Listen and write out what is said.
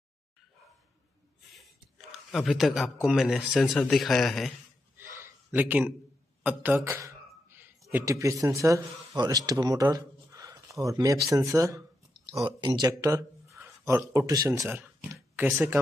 अभी तक आपको मैंने सेंसर दिखाया है, लेकिन अब तक ये TPS sensor और स्टेपर मोटर और मैप सेंसर और इंजेक्टर और ऑटो सेंसर कैसे काम।